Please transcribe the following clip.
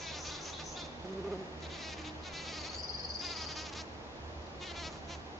(no speech)